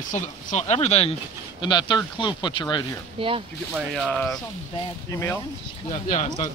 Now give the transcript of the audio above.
So everything in that third clue puts you right here. Yeah. Did you get my email? Yeah.